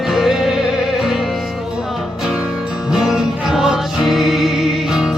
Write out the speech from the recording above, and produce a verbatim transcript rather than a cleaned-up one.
움켜쥐.